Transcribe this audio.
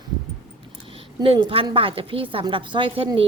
1,000 บาทจะพี่สำหรับสร้อยเส้นนี้